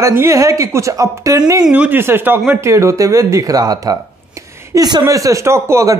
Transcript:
कारण ये है कि कुछ अपट्रेंडिंग न्यूज इस स्टॉक में ट्रेड होते हुए दिख रहा था। इस समय इस स्टॉक को अगर